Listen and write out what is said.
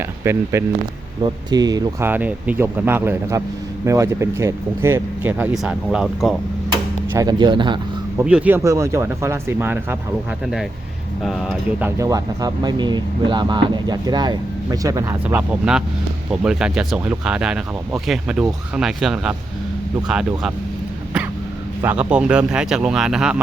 เป็นรถที่ลูกค้าเนี่ยนิยมกันมากเลยนะครับ ไม่ว่าจะเป็นเขตกรุงเทพเขตภาคอีสานของเราก็ ใช้กันเยอะนะฮะผมอยู่ที่อำเภอเมืองจังหวัดนครราชสีมานะครับหากลูกค้าท่านใด อยู่ต่างจังหวัดนะครับ ไม่มีเวลามาเนี่ยอยากจะได้ไม่ใช่ปัญหาสำหรับผมนะ ผมบริการจัดส่งให้ลูกค้าได้นะครับผมโอเค มาดูข้างในเครื่องนะครับ ลูกค้าดูครับ ฝากระโปรงเดิมแท้จากโรงงานนะฮะ